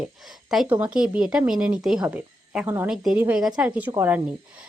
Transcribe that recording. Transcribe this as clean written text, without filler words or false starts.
তাই তোমাকে এই বিয়েটা মেনে নিতেই হবে। এখন অনেক দেরি হয়ে গেছে, আর কিছু করার নেই।